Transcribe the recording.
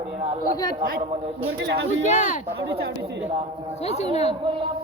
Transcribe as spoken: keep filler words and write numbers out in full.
Wicket. Wicket. হয়েছে না।